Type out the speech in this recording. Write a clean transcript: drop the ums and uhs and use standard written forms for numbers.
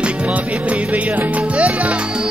Ma vie privée.